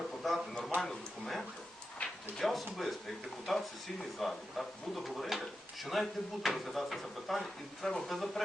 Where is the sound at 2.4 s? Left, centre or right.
Centre.